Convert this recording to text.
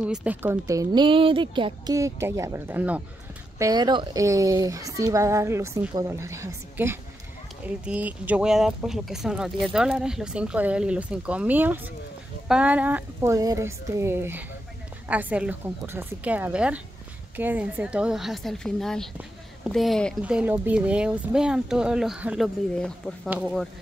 Subiste contenido y que aquí, que allá, ¿verdad? No. Pero sí va a dar los $5. Así que yo voy a dar pues lo que son los $10, los 5 de él y los 5 míos, para poder hacer los concursos. Así que a ver, quédense todos hasta el final de los videos. Vean todos los videos, por favor.